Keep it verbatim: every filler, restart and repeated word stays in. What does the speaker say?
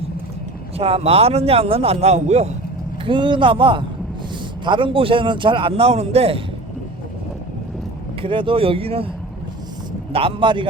자, 많은 양은 안 나오고요. 그나마 다른 곳에는 잘 안 나오는데 그래도 여기는 낱마리가.